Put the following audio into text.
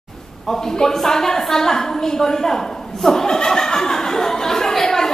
Okey, kau ni sangat salah grooming kau ni tau. So, duduk kat mana?